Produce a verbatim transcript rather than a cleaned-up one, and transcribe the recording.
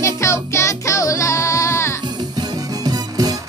Coca-Cola.